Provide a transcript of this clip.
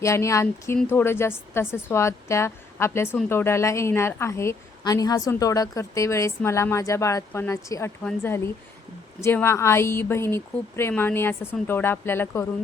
याने आणखीन थोडं जास्त असं स्वाद त्या आपल्या सुंटवड्याला येणार आहे. आणि हा सुंटवडा करते वेळेस मला माझ्या बाळंतपणाची आठवण झाली, जेव्हा आई बहिणी खूप प्रेमाने असा सुंटवडा आपल्याला करून.